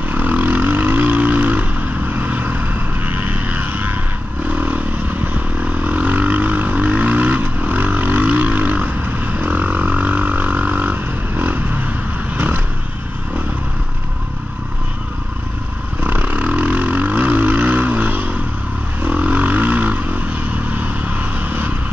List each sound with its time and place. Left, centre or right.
0.1 s vehicle: right
3.1 s a sound: right
4.5 s vehicle: right
16.0 s vehicle: right